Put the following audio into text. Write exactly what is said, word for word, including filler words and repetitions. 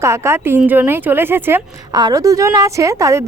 কাকা তিনজনেই চলে এসেছে, আরও দুজন আছে তাদের।